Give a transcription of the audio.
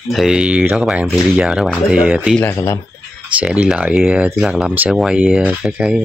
Thì đó các bạn, thì bây giờ đó bạn thì Tí La Lâm sẽ đi lại, Tí La Lâm sẽ quay cái.